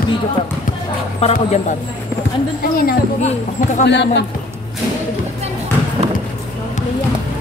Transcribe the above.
Video pa. Para ko dyan, par. Andun pa Ano yun? Ako magkakameraman.